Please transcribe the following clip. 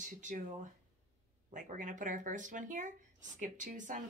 To do, like, we're gonna put our first one here, skip 2 sun.